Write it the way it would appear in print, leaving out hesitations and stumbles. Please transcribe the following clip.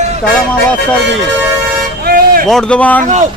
Tarama bus service Bardhaman.